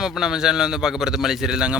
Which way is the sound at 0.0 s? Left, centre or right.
Centre.